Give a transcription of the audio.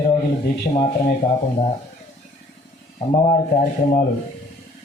రోజులు దీక్ష మాత్రమే కాకుండా అమ్మవారి కార్యక్రమాలు.